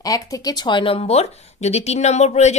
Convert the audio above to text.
1 থেকে 6 নম্বর। যদি 3 নম্বর প্রয়োজন।